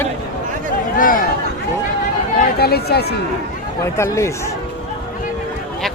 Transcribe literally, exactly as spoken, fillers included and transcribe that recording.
পঁয়তাল্লিশ চাইছি। পঁয়তাল্লিশ।